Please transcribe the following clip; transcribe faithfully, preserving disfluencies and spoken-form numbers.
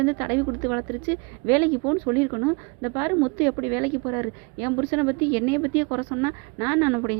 தடவி கொடுத்து வளர்த்துருச்சு, வேலைக்கு போன்னு சொல்லியிருக்கணும். இந்த பாரு முத்து எப்படி வேலைக்கு போகிறாரு, என் புருஷனை பற்றி என்னைய பற்றியே குறை சொன்னால் நான் நான்.